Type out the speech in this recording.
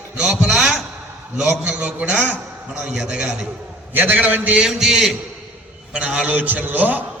లోపల లోకంలో కూడా మనం ఎదగాలి. ఎదగడం అంటే ఏమిటి? మన ఆలోచనలో.